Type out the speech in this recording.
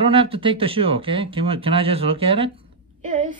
Don't have to take the shoe, okay? Can I just look at it? Yes.